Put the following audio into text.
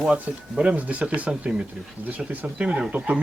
20, беремо з 10 см. З 10 см, тобто.